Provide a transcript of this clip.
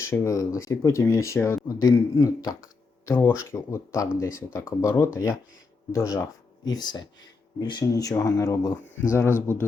Шевелились. І потім я ще один, ну так, трошки, отак десь отак оборота я дожав. І все. Більше нічого не робив. Зараз буду.